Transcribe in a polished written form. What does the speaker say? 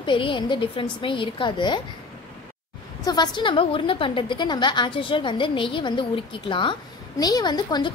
பெரிய எந்த டிஃப்ரென்ஸுமே இருக்காது. ஸோ ஃபஸ்ட்டு நம்ம உருண்டை பண்ணுறதுக்கு நம்ம ஆஸ் யூஷுவல் வந்து நெய்யை வந்து உருக்கிக்கலாம். நெய்யை வந்து கொஞ்சம்